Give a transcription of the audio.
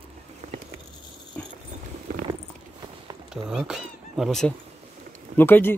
Так, Маруся. Ну-ка иди.